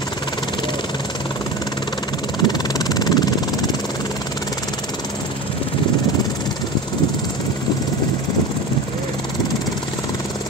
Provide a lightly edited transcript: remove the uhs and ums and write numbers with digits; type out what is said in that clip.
(no speech)